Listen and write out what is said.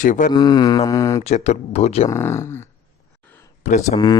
శశివర్ణం చతుర్భుజం. ప్రసన్న.